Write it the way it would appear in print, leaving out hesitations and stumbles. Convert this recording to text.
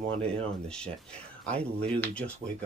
Want in on this shit. I literally just wake up.